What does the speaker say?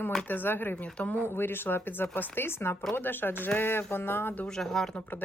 За гривню. Тому вирішила підзапастись на продаж, адже вона дуже гарно продається.